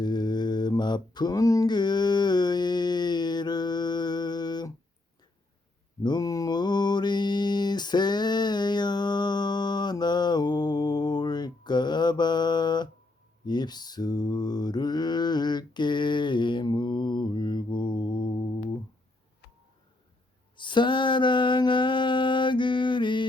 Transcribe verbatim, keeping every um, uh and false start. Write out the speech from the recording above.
아픈 그 이름 눈물이 새어 나올까봐 입술을 깨물고 사랑아 그리.